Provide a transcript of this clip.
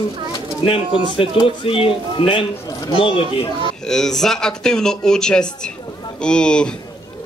Днем Конституції, Днем молоді. За активну участь у